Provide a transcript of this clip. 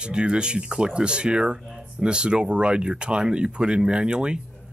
To do this, you'd click this here, and this would override your time that you put in manually.